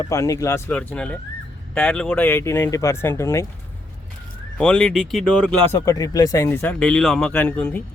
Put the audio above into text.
అన్ని గ్లాసులు ఒరిజినలే. టైర్లు కూడా 80-90% ఉన్నాయి. Only dicky door glass ఒకటి రీప్లేస్ అయింది సార్. ఢిల్లీలో అమ్మకానికి ఉంది.